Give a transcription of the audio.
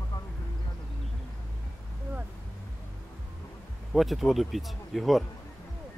Хватит воду пить, Егор.